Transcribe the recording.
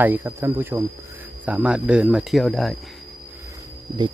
ครับท่านผู้ชม สามารถเดินมาเที่ยวได้ เด็ก